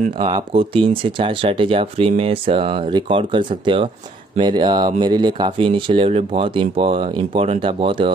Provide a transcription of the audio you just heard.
आपको 3 से 4 स्ट्रैटेजी आप फ्री में रिकॉर्ड कर सकते हो। मेरे लिए काफ़ी इनिशियल लेवल पे बहुत इम्पोर्टेंट था, बहुत।